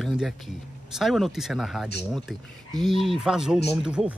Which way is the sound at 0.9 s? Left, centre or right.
Centre.